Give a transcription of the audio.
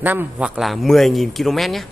5 hoặc là 10.000 km nhé.